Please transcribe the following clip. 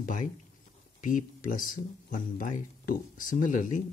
By p plus 1 by 2. Similarly,